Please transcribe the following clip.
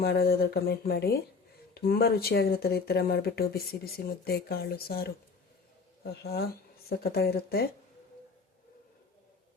ಮಾಡೋದಾದ್ರೆ ಕಮೆಂಟ್ ಮಾಡಿ. ತುಂಬ ರುಚಿಯಾಗಿರುತ್ತದೆ ಈ ಥರ ಮಾಡಿಬಿಟ್ಟು ಬಿಸಿ ಬಿಸಿ ಮುದ್ದೆ, ಕಾಳು ಸಾರು, ಆಹಾ, ಸಖತ್ತಾಗಿರುತ್ತೆ.